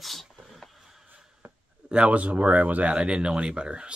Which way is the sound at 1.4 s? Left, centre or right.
Right.